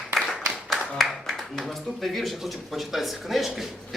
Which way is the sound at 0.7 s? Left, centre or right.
Centre.